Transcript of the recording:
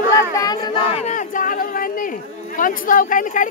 తండ్రి నాయన జాలవన్నీ పంచుతావు కానీ.